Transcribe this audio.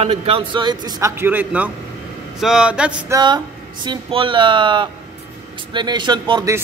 Counts. So it is accurate, no? So that's the simple explanation for this.